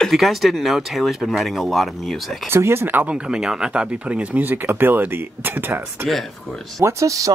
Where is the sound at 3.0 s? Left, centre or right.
Centre; by 6.1 s right.